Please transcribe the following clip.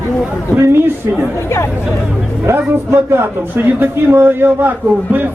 Приміщення разом з плакатом, що Євдокімов і Аваков вбив.